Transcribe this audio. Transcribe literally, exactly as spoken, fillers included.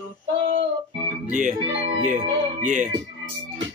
Yeah, yeah, yeah.